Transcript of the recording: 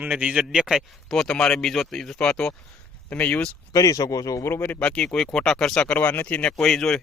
તમને રિઝલ્ટ દેખાય તો તમારે બીજો અથવા તો તમે યુઝ કરી શકો છો, બરોબર. બાકી કોઈ ખોટા ખર્ચા કરવા નથી ને કોઈ જો.